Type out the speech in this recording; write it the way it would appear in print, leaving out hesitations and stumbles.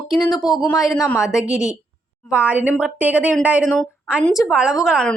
നോക്കി നിന്നു പോകുമായിരുന്ന മദഗിരി. വാലിനും പ്രത്യേകതയുണ്ടായിരുന്നു. 5 വളവുകളാണ്.